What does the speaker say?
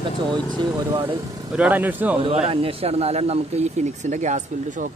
ചോദിച്ച് ഒരുപാട് അന്വേഷിച്ച് നടന്നാലാണ് നമുക്ക് ഈ ഫിനിക്സിന്റെ gas filled shock.